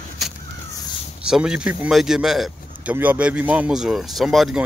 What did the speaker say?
Some of you people may get mad. Some of y'all baby mamas or somebody gonna